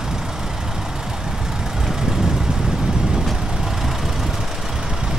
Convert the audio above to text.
(no speech)